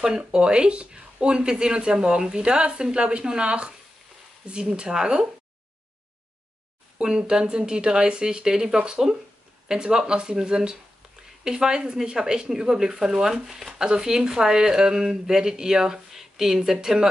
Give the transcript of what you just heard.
Von euch. Und wir sehen uns ja morgen wieder. Es sind, glaube ich, nur noch 7 Tage. Und dann sind die 30 Daily Vlogs rum. Wenn es überhaupt noch 7 sind. Ich weiß es nicht, ich habe echt einen Überblick verloren. Also auf jeden Fall werdet ihr den September